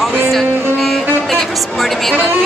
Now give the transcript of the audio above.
Always done for me. Thank you for supporting me and loving me.